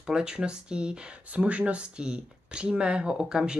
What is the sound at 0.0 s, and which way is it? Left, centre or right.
Speech, centre.